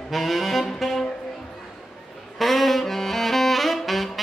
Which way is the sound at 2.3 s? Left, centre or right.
Centre.